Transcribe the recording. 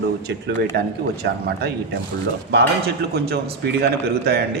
చెట్లు వేయటానికి వచ్చానమాట ఈ టెంపుల్లో. బాదం చెట్లు కొంచెం స్పీడ్గానే పెరుగుతాయండి.